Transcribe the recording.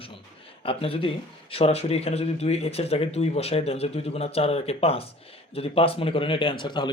আপনি যদি সরাসরি এখানে যদি 2 এক্সের জায়গায় 2 বসায় দেন, যে 2 দুগুণা 4 আর একে 5, যদি 5 মনে করেন এটা অ্যান্সার, তাহলে।